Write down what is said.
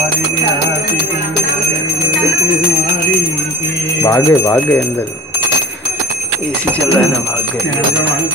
भाग गए, भाग गए अंदर। एसी चल रहा है ना, भाग गए।